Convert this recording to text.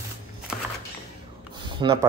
Una